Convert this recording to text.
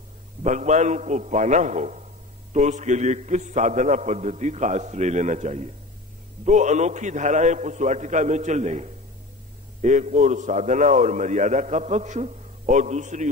भगवान को पाना हो तो उसके लिए किस साधना पद्धति का आश्रय लेना चाहिए। दो अनोखी धाराएं पुष्पवाटिका में चल रही, एक और साधना और मर्यादा का पक्ष और दूसरी।